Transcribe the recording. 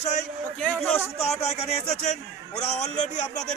BDO Sutahata এখানে এসেছেন, ওরা অলরেডি আপনাদের।